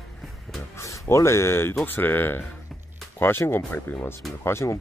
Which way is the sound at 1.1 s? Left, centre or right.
Left.